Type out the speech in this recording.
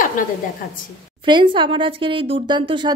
আপনাদের দেখাচ্ছি। ফ্রেন্ডস, আমার আজকের এই দুর্দান্ত স্বাদের